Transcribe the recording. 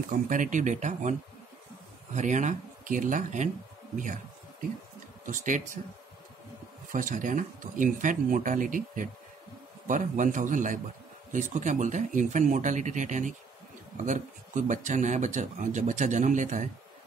Comparative data on Haryana, Kerala and Bihar. ठीक है, तो स्टेट्स फर्स्ट हरियाणा, तो infant mortality rate per 1000 live birth. तो इसको क्या बोलते हैं, infant mortality rate, यानी कि अगर कोई बच्चा, नया बच्चा, जब बच्चा जन्म लेता है।